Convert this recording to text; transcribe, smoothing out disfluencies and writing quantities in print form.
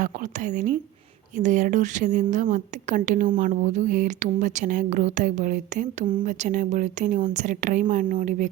ಹಾಕ್ಕೊಳ್ತಾ ಇದ್ದೀನಿ. ಇದು 2 ವರ್ಷದಿಂದ ಮತ್ತೆ ಕಂಟಿನ್ಯೂ ಮಾಡ್ಬೋದು. ಹೇರ್ ತುಂಬ ಚೆನ್ನಾಗಿ ಗ್ರೋತಾಗಿ ಬೆಳೆಯುತ್ತೆ, ತುಂಬ ಚೆನ್ನಾಗಿ ಬೆಳೆಯುತ್ತೆ. ನೀವು ಒಂದ್ಸರಿ ಟ್ರೈ ಮಾಡಿ ನೋಡಿ.